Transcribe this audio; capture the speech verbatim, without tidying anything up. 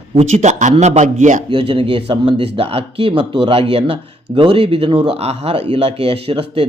ಉಚಿತ ಅನ್ನಭಾಗ್ಯ ಯೋಜನೆಗೆ ಸಂಬಂಧಿಸಿದ ಅಕ್ಕಿ ಮತ್ತು ರಾಗಿಯನ್ನು ಗೌರಿಬಿದನೂರು ಆಹಾರ ಇಲಾಖೆಯ ಶಿರಸ್ತೆ.